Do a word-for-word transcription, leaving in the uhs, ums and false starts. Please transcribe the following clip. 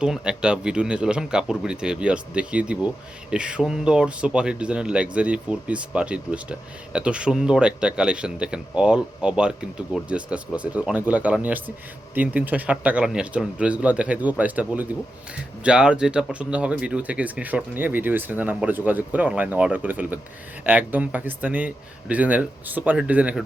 নতুন একটা ভিডিও নিয়ে চলে আসলাম কাপড় বিডি থেকে। ভিউয়ার্স, দেখিয়ে দিব এই সুন্দর সুপারহিট ডিজাইনের luxury four piece party ড্রেসটা। এত সুন্দর একটা কালেকশন দেখেন, অল ওভার কিন্তু গর্জিয়াস কাজ করা আছে। এটা অনেকগুলো কালার নিয়ে আসছি, তিন তিন ছয় সাতটা কালার নিয়ে আসছি। চলুন ড্রেসগুলো দেখাই দিব, প্রাইসটা বলে দিব। যার যেটা পছন্দ হবে ভিডিও থেকে স্ক্রিনশট নিয়ে ভিডিও স্ক্রিনের নাম্বারে যোগাযোগ করে অনলাইনে অর্ডার করে ফেলবেন। একদম পাকিস্তানি ডিজাইনের সুপারহিট ডিজাইনের একটা।